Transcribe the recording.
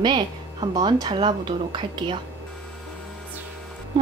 한번 잘라보도록 할게요.